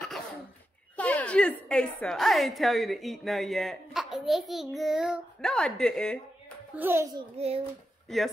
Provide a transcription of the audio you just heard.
You just ate some. I ain't tell you to eat none yet. This is glue. No, I didn't. This is glue. Yes,